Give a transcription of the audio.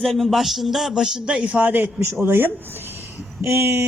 Başında ifade etmiş olayım.